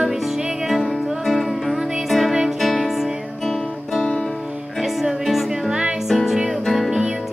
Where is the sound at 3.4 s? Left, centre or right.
Centre.